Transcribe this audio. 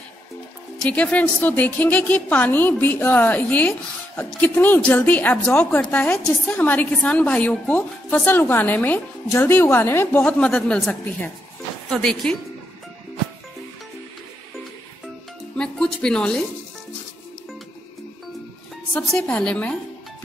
ठीक है फ्रेंड्स, तो देखेंगे कि पानी भी ये कितनी जल्दी एब्जॉर्ब करता है, जिससे हमारे किसान भाइयों को फसल उगाने में, जल्दी उगाने में बहुत मदद मिल सकती है। तो देखिए, मैं कुछ बिनौले सबसे पहले मैं